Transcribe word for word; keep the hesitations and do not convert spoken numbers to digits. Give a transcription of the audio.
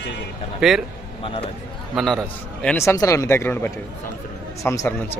పేరు? మనోరాజ్. మనోరాజ్. ఎన్ని సంవత్సరాలు మీ దగ్గర ఉండి బట్టి? సంవత్సరం. సంవత్సరం నుంచి.